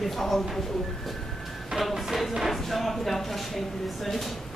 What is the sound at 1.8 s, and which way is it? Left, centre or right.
A woman's voice, centre.